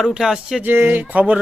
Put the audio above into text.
উঠে আসছে যে খবর।